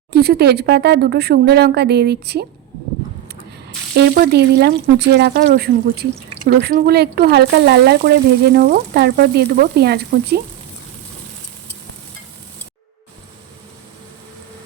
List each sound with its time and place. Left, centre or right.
0.1 s speech: right
3.9 s speech: right